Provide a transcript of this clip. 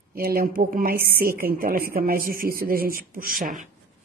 Ela é um pouco mais seca, então ela fica mais difícil da gente puxar.